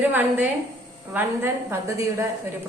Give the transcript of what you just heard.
വൺധൻ പദ്ധതിയുടെ ഒരു